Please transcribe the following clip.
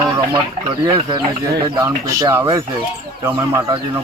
રમત કરીએ છીએ અને જે કંઈ દાન પેટે આવે છે તે અમે માતાજીનો.